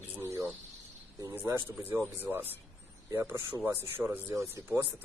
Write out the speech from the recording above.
Без нее. И не знаю, что бы делал без вас. Я прошу вас еще раз сделать репост.